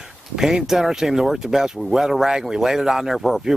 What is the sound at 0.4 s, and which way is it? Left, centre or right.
Speech, centre.